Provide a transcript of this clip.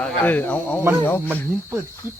เออ เอา เอา มันหินเปิดคลิป